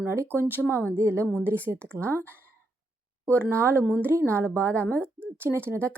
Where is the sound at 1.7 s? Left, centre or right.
Right.